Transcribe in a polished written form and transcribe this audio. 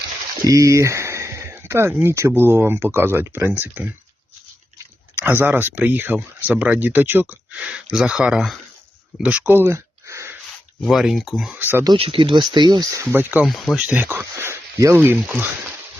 І та нічого було вам показувати, в принципі. А зараз приїхав забрати діточок, Захара до школи, Вареньку в садочок відвести. І ось батькам, бачите, яку ялинку.